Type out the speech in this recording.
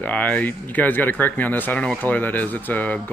You guys got to correct me on this. I don't know what color that is. It's a